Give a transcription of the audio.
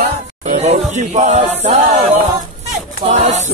Wołki pasała.